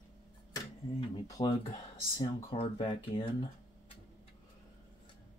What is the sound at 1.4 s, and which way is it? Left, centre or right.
Speech, left.